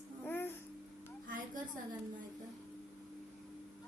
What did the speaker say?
हाय कर सगळ्यांना, हाय कर.